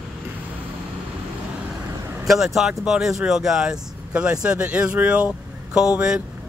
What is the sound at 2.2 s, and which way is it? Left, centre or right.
Speech, centre.